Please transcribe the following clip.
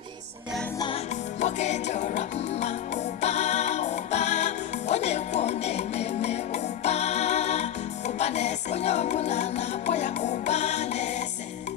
Ya na nwoke dị ọra mma, ụba ụba, ọ na-ekwu, ọ na-eme eme, ụba ụba na-ese, onye ọbụla na-akpọ ya ụba na-ese.